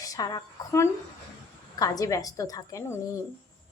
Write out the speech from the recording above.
সারাক্ষণ কাজে ব্যস্ত থাকেন উনি।